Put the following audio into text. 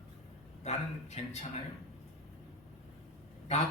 나는 괜찮아요? 라고.